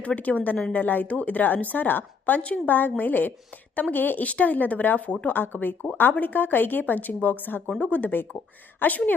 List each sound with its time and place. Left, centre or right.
0.2 s a woman's voice: left